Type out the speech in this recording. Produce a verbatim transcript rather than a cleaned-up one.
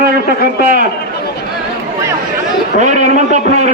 ಆಗಿರ್ತಕ್ಕಂಥ ಕೋಡಿ ಹನುಮಂತಪ್ಪನವರು.